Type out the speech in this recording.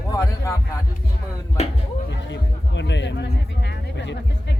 พ่อเด้อครับขาดอยู่40,000บาท คลิปว่าได้ไปเฮ็ด